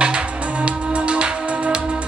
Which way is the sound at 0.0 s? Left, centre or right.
Right.